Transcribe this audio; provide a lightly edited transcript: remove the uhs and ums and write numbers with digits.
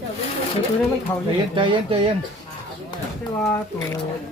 ตัวนี้มันเขา ใจเย็นใจเย็นใจเย็น แต่ว่าตัว